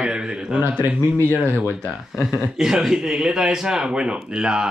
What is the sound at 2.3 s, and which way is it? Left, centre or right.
A man's voice, centre.